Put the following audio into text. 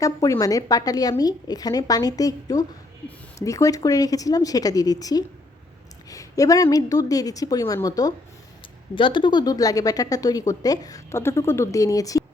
Cup পরিমাণের পাটালি আমি এখানে পানিতে একটু লিকুইড করে রেখেছিলাম, সেটা দিয়ে দিচ্ছি। এবার আমি দুধ দিয়ে দিচ্ছি পরিমাণ মতো। যতটুকু দুধ লাগে ব্যাটারটা তৈরি করতে ততটুকু দুধ দিয়ে নিয়েছি।